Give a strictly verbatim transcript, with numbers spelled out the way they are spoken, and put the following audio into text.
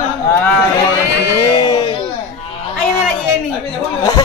Ah, Ahí viene la Jenny.